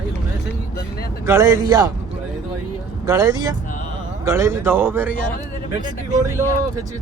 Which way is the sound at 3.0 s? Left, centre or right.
Centre.